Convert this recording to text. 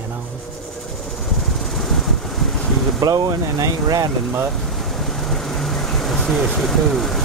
On. She's a blowing and ain't rattling much. Let's see if she cools.